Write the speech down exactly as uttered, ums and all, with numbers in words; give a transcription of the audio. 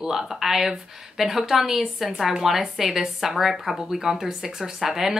Love. I have been hooked on these since I wanna say this summer. I've probably gone through six or seven.